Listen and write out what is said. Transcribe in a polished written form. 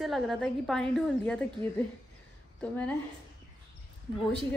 लग रहा था कि पानी ढोल दिया तकिए पे, तो मैंने वॉश ही।